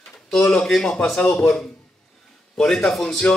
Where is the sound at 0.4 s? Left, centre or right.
Centre.